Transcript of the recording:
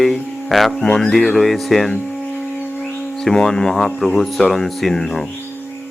এক মন্দিরে রয়েছেন শ্রীমন মহাপ্রভুর চরণ চিহ্ন।